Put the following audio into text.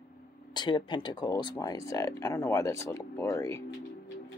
Two of Pentacles. Why is that? I don't know why that's a little blurry.